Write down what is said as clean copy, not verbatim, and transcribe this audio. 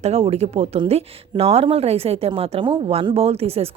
ఉడికిపోతుంది. Normal rice అయితే మాత్రము 1 బౌల్ తీసేసుకుంటే.